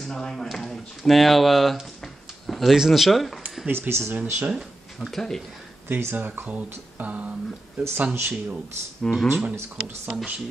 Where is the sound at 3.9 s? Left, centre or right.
Right.